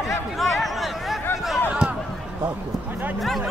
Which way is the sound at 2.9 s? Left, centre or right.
Right.